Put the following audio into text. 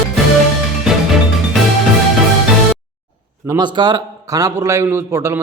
नमस्कार, Khanapur live news portal.